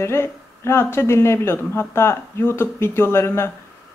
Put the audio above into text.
Rahatça dinleyebiliyordum. Hatta YouTube videolarını